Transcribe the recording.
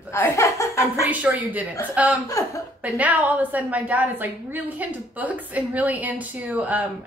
I'm pretty sure you didn't. But now all of a sudden my dad is like really into books and really into